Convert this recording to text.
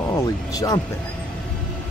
Holy jumping.